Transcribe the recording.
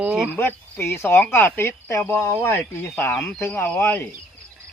ถิ่มเบิดปีสองก็ติด แต่บ่เอาไว้ ปีสามถึงเอาไว้